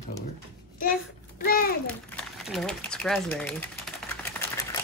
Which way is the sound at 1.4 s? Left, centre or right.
Left.